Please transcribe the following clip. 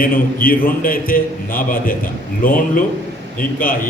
నేను ఈ రెండు అయితే నా బాధ్యత, లోన్లు ఇంకా.